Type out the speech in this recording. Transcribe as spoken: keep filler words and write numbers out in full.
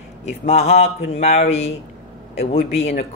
If my heart could marry, it would be in a